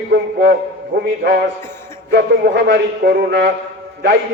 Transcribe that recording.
ভূমিকম্প, ভূমিধস, যত মহামারী, করোনা, ডায়রিয়া।